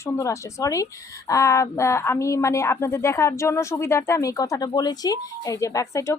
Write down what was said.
সুন্দর আসে। সরি, আমি মানে আপনাদের দেখার জন্য সুবিধার্থে আমি এই কথাটা বলেছি। এই যে ব্যাক সাইডেও।